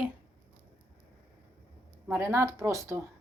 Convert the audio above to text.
Маринад просто.